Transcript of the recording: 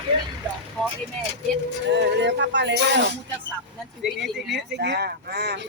ดอกทองไอ้แม่เย็ด เออ เร็วค่ะป้าเร็ว กูจะสับนะ ชีวิตจริงนะ จ้า มา